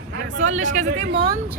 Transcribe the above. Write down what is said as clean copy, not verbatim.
40 কেজিতে মন।